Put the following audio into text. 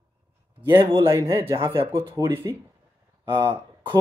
यह वो लाइन है जहां से आपको थोड़ी सी खो।